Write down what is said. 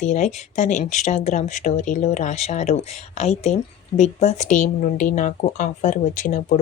రాయ్ తన ఇన్స్టాగ్రామ్ స్టోరీలో రాశారు. అయితే big boss team నుండి నాకు ఆఫర్ వచ్చినప్పుడు.